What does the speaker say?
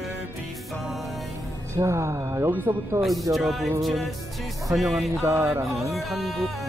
자, 여기서부터 이제 여러분 환영합니다라는 한국.